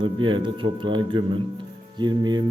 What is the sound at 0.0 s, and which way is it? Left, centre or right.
A man's voice, centre.